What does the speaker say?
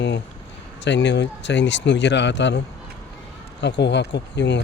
Chinese New Year ata, no? Nakuha ko yung.